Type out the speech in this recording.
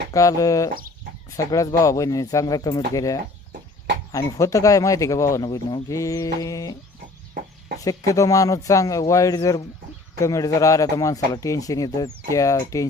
काल सगळ्याच भावा बहिणीने चांगल्या कमेंट केल्या. आणि होतं काय माहिती आहे का भावानं बहिणीनो, की शक्यतो माणूस वाईट जर कमेंट जर आल्या तर माणसाला टेन्शन येतं. त्या टेन्शन.